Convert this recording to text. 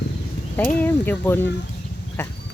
เต็มอยู่บนค่ะ